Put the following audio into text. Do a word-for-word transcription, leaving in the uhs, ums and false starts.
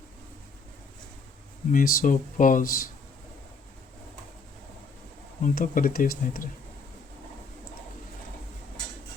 ಮೀಸೋಪಾಸ್ ಅಂತ ಕರಿತೀವಿ ಸ್ನೇಹಿತರೆ.